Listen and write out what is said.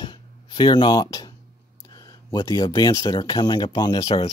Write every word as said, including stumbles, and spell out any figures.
Fear not with the events that are coming upon this earth.